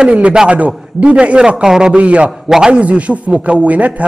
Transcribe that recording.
اللي بعده دي دائرة كهربية وعايز يشوف مكوناتها.